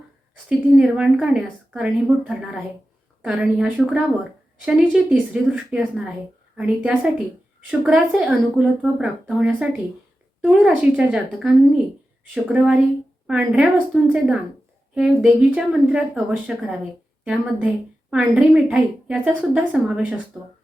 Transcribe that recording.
स्थिती निर्माण करण्यास कारणीभूत ठरणार आहे. कारण या शुक्रावर शनीची तिसरी दृष्टी असणार आहे आणि त्यासाठी शुक्राचे अनुकूलत्व प्राप्त होण्यासाठी तूळ राशीच्या जातकांनी शुक्रवारी पांढऱ्या वस्तूंचे दान हे देवीच्या मंदिरात अवश्य करावे. त्यामध्ये पांढरी मिठाई याचा सुद्धा समावेश असतो.